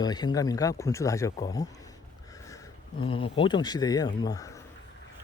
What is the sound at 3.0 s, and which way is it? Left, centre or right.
A man's voice, centre.